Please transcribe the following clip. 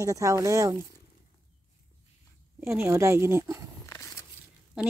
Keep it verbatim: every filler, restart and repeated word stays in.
นี่ก็เท่าแล้วนี่ อันนี้เอาได้อยู่เนี่ย อันนี้